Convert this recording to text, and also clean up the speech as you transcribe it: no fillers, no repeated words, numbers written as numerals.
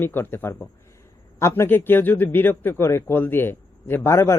করতে পারবো। আপনাকে কেউ যদি বিরক্ত করে কল দিয়ে যে বারে বারে।